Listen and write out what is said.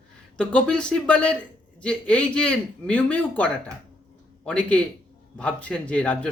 তো কপিল সিব্বলের যে এই যে মিউ মিউ করাটা, অনেকে ভাবছেন যে রাজ্য